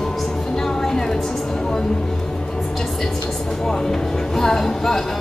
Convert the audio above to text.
So for now I know it's just the one. It's just the one. But.